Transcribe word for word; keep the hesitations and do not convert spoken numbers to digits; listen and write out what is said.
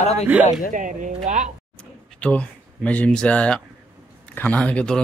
तो मैं जिम से आया, खाना खा के तुरंत।